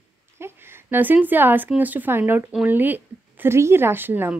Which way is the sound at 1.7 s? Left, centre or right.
Right.